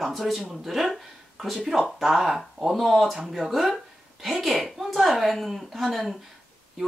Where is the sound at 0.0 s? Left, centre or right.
Centre.